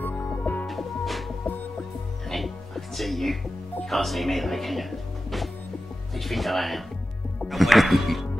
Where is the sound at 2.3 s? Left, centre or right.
Centre.